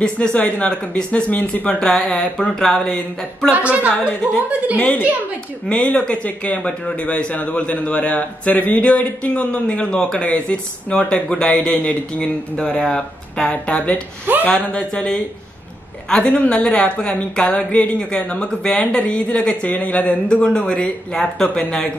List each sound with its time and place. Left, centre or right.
0.0 s speech: left
1.9 s speech: centre
3.5 s a woman's voice: right
5.7 s speech: left
11.2 s speech: centre
14.8 s speech: centre